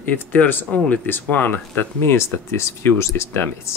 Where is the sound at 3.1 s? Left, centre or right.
Left.